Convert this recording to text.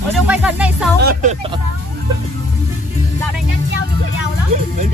Ôi đâu quay gần này xấu. Dạo này nhăn nheo nhục nhèo lắm.